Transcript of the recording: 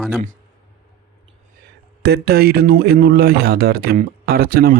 തെറ്റായിരുന്നു എന്നുള്ള യാഥാർത്ഥ്യം അർച്ചന.